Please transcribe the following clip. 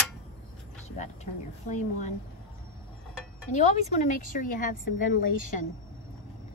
You got to turn your flame on. And you always want to make sure you have some ventilation.